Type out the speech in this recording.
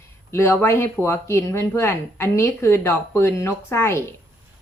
เหลือไว้ให้ผัวกินเพื่อนๆ อันนี้คือดอกปืนนกไส้